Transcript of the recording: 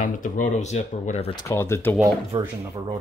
With the RotoZip or whatever it's called, the DeWalt version of a